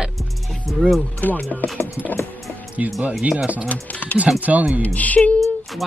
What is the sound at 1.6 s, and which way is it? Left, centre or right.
Music, left.